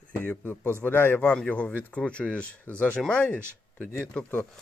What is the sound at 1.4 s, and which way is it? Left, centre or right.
Speech, left.